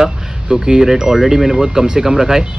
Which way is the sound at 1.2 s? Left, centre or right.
Centre.